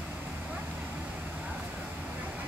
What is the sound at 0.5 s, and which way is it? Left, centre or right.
Vehicle, centre.